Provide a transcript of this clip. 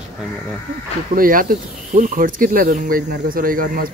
पूण ह्यात फूल खर्च कितलो येता तुमकां एक नरकासूर एक अदमास?